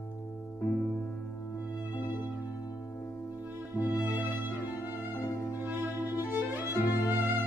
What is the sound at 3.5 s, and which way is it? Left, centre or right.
Music, right.